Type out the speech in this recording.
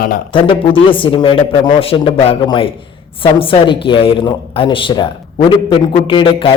തന്റെ പുതിയ സിനിമയുടെ പ്രമോഷന്റെ ഭാഗമായി സംസാരിക്കുകയായിരുന്നു അനശ്വര. ഒരു പെൺകുട്ടിയുടെ